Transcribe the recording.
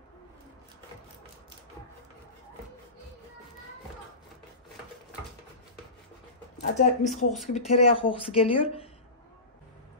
Acayip mis kokusu gibi tereyağı kokusu geliyor.